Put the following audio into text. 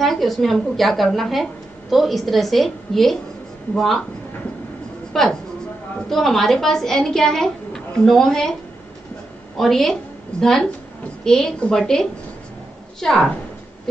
है कि उसमें हमको क्या करना है। तो इस तरह से ये वहाँ पर तो हमारे पास n क्या है, 9 है और ये धन 1/4।